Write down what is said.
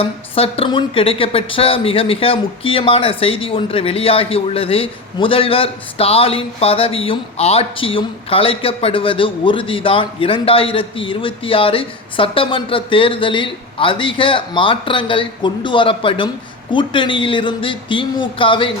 சற்று முன் கிடைக்கப்பெற்ற மிக மிக முக்கியமான செய்தி ஒன்று வெளியாகி உள்ளது. முதல்வர் ஸ்டாலின் பதவியும் ஆட்சியும் கலைக்கப்படுவது உறுதிதான். 2026 சட்டமன்ற தேர்தலில் அதிக மாற்றங்கள் கொண்டு வரப்படும். கூட்டணியிலிருந்து திமுகவை.